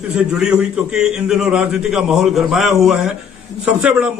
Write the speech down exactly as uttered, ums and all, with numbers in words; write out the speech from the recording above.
से जुड़ी हुई, क्योंकि इन दिनों राजनीति का माहौल गरमाया हुआ है। सबसे बड़ा।